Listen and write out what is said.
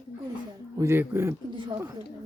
ওই যে।